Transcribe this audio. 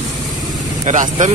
ରାସ୍ତା ବି।